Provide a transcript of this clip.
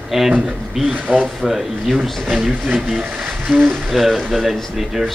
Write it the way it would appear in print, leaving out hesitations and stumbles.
and be of use and utility to the legislators.